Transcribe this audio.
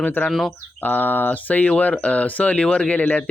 मित्रांनो सहलीवर गेलेल्या.